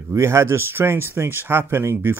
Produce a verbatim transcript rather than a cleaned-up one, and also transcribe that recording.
We had strange things happening before.